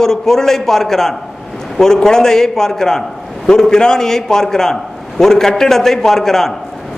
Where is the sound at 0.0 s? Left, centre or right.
Centre.